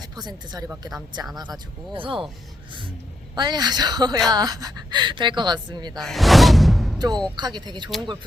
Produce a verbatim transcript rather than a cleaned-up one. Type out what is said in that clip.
십 퍼센트 자리밖에 남지 않아가지고 그래서 빨리 하셔야 될 것 같습니다. 쪽 하기 되게 좋은 골프.